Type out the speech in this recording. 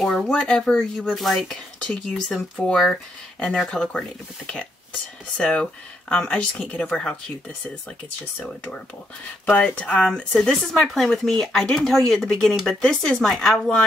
Or whatever you would like to use them for, and they're color coordinated with the kit. So I just can't get over how cute this is. Like, it's just so adorable. But so this is my plan with me. I didn't tell you at the beginning, but this is my Avalon.